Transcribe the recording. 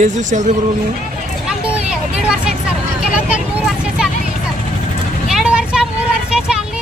ಎಷ್ಟು ಸ್ಯಾಲ್ರಿ ಬರ್ಬೇಕು ನೀವು? ನಮ್ದು 1.5 ವರ್ಷ ಐತೆ ಸರ್. ಕೆಲವೊಂದು 3 ವರ್ಷ ಸ್ಯಾಲ್ರಿ ಇಲ್ಲ ಸರ್. 2 ವರ್ಷ, 3 ವರ್ಷ ಸ್ಯಾಲ್ರಿ.